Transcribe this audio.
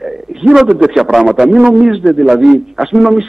Γίνονται τέτοια πράγματα. Μην νομίζετε δηλαδή, ας μην νομίζει.